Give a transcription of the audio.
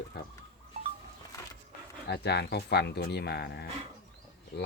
ครับ อาจารย์เขาฟันตัวนี้มานะฮะ